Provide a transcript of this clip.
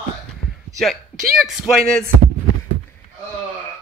Can you explain this?